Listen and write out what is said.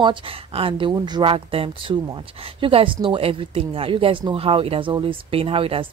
Much and they won't drag them too much. You guys know everything. You guys know how it has always been, how it has.